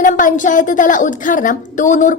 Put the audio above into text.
പഞ്ചായത്ത് തല ഉദ്ഘാടനം തോന്നൂർ.